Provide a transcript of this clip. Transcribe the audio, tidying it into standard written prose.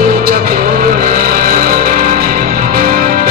Chakona.